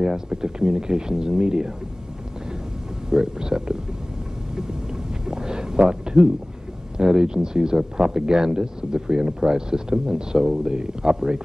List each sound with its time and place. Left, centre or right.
0.3 s speech: right
3.1 s speech: right
5.2 s a sound: right
7.0 s speech: right